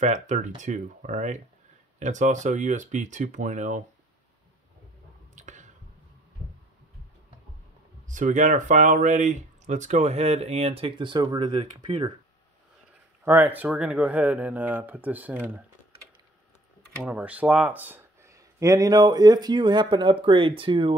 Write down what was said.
FAT32, all right? And it's also USB 2.0. So we got our file ready. Let's go ahead and take this over to the computer. All right, so we're gonna go ahead and put this in one of our slots. And you know, if you happen to upgrade to